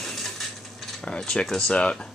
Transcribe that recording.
Alright, check this out.